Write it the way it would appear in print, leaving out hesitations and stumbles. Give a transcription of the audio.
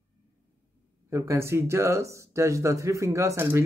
You can see, just touch the three fingers and release.